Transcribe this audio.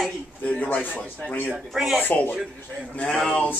Your right foot. Bring it forward. Now.